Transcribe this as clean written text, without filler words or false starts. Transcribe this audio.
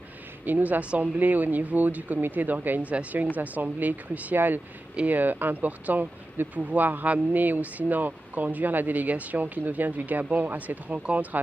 Il nous a semblé au niveau du comité d'organisation, il nous a semblé crucial et important de pouvoir ramener ou sinon conduire la délégation qui nous vient du Gabon à cette rencontre.